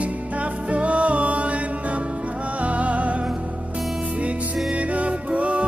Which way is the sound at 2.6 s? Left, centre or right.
Right.